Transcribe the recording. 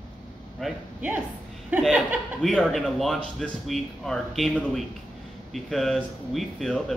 Right? Yes. And we are going to launch this week our Game of the Week because we feel that